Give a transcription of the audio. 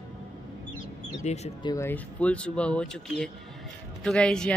तो देख सकते हो गाइस फुल सुबह हो चुकी है। तो गाइस यार।